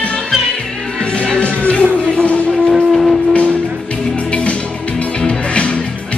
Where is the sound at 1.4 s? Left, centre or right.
Left.